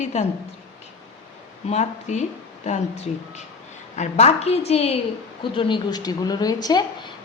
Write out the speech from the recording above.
মাতৃতান্ত্রিক। আর বাকি যে ক্ষুদ্র নৃগোষ্ঠীগুলো রয়েছে